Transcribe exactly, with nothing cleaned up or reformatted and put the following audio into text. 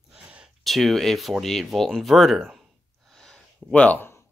to a forty-eight volt inverter? Well,